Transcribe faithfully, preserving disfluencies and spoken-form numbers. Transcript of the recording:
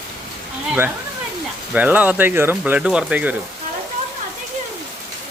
അങ്ങനെ അതൊന്നും വരില്ല. വെള്ളം അകത്തേക്ക് കയറും, ബ്ലഡ് പുറത്തേക്ക് വരും. തലച്ചോറിനകത്തേക്ക് കയറും.